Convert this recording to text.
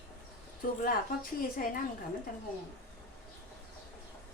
ทุบรากผักชีใส่น้ำค่ะ มันจังหอม